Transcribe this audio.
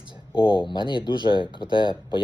О, у мене є дуже круте.